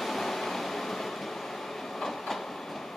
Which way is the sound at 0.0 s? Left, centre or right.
Centre.